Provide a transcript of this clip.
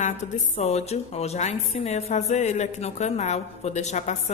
De sódio, ó, já ensinei a fazer ele aqui no canal, vou deixar passando.